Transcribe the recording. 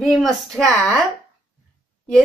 We must have.